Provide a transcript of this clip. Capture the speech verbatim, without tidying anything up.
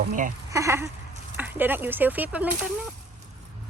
เมีย อ่ะเดี๋ยวน้องอิ๋วเซลฟี่แป๊บนึงแป๊บนึง